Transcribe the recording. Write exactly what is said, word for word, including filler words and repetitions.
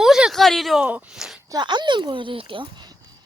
색깔이죠. 자, 앞면 보여드릴게요.